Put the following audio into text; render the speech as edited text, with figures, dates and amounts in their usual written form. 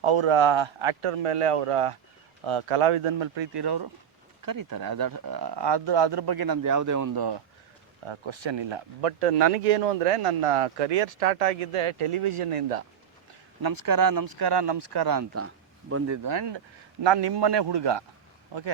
ಅವರ ಆ್ಯಕ್ಟರ್ ಮೇಲೆ, ಅವರ ಕಲಾವಿದನ ಮೇಲೆ ಪ್ರೀತಿ ಇರೋರು ಕರೀತಾರೆ. ಅದ್ರ ಬಗ್ಗೆ ನಂದು ಯಾವುದೇ ಒಂದು ಕ್ವಶನ್ ಇಲ್ಲ. ಬಟ್ ನನಗೇನು ಅಂದರೆ, ನನ್ನ ಕರಿಯರ್ ಸ್ಟಾರ್ಟ್ ಆಗಿದ್ದೆ ಟೆಲಿವಿಷನ್ನಿಂದ. ನಮಸ್ಕಾರ, ನಮಸ್ಕಾರ, ನಮಸ್ಕಾರ ಅಂತ ಬಂದಿದ್ದು. ಆ್ಯಂಡ್ ನಾನು ನಿಮ್ಮನೆ ಹುಡುಗ, ಓಕೆ.